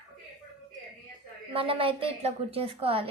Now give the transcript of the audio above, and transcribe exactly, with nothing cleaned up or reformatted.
మనమైతే ఇట్లా కుచ్చేసుకోవాలి.